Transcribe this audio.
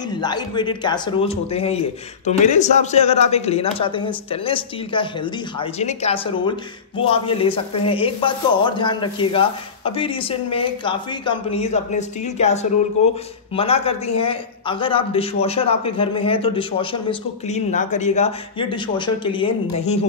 Light weighted casseroles होते हैं ये। तो मेरे हिसाब से अगर आप एक लेना चाहते हैं स्टेनलेस स्टील का healthy hygienic casserole, वो आप ये ले सकते हैं। एक बात का और ध्यान रखिएगा, अभी रिसेंट में काफ़ी कंपनीज अपने स्टील कैसरोल को मना करती हैं, अगर आप डिशवॉशर आपके घर में है तो डिशवॉशर में इसको क्लीन ना करिएगा, ये डिशवॉशर के लिए नहीं।